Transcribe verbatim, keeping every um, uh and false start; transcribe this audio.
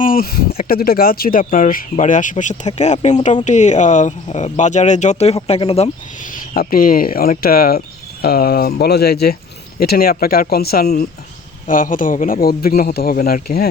একটা দুটো গাছ যদি আপনার বাড়ির আশেপাশে থাকে, আপনি মোটামুটি বাজারে যতই হোক না কেন দাম, আপনি অনেকটা বলা যায় যে এটা নিয়ে আপনাকে আর কনসার্ন হতে হবে না বা উদ্বিগ্ন হতে হবে না আর কি। হ্যাঁ।